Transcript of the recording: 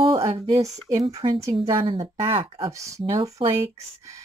All of this imprinting done in the back of snowflakes.